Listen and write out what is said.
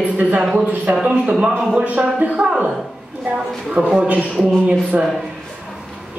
Ты заботишься о том, чтобы мама больше отдыхала. Да. Хочешь, умница.